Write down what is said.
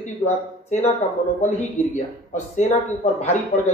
के बाद सेना का मनोबल ही गिर गया और सेना के ऊपर भारी पड़ गए।